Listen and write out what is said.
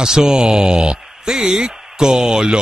De Colón.